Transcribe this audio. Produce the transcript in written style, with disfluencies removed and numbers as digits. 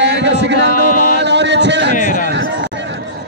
का signal, no ball और ये 6 रन।